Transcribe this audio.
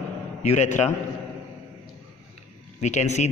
Urethra. We can see.